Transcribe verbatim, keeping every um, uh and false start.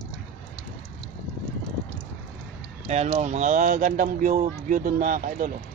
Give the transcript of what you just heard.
Ayan mo, mga gandang view, view dun mga ka-idol, oh.